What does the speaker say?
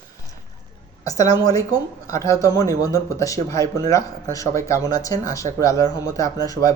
আসসালামু আলাইকুম 18তম নিবন্ধন প্রত্যাশী ভাই বোনেরা, আপনারা সবাই কেমন আছেন? আশা করি আল্লাহর রহমতে আপনারা সবাই।